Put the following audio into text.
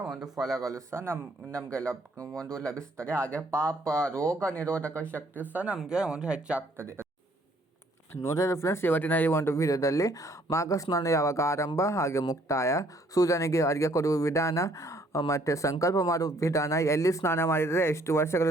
ಒಂದು ಫಲಗಳು ಸಹ ನಮಗೆ ಒಂದು ಲಭಿಸ್ತದೆ. ಹಾಗೆ ಪಾಪ ರೋಗ ನಿರೋಧಕ ಶಕ್ತಿ ಸಹ ನಮಗೆ ಒಂದು ಹೆಚ್ಚಾಗ್ತದೆ. ನೋಡಿದ್ರೆ ಫ್ರೆಂಡ್ಸ್, ಇವತ್ತಿನ ಈ ಒಂದು ವಿಡಿಯೋದಲ್ಲಿ ಮಾಘ ಸ್ನಾನ ಯಾವಾಗ ಆರಂಭ ಹಾಗೆ ಮುಕ್ತಾಯ, ಸೂರ್ಯನಿಗೆ ಅರ್ಘ್ಯ ಕೊಡುವ ವಿಧಾನ ಮತ್ತು ಸಂಕಲ್ಪ ಮಾಡುವ ವಿಧಾನ, ಎಲ್ಲಿ ಸ್ನಾನ ಮಾಡಿದರೆ ಎಷ್ಟು ವರ್ಷಗಳು.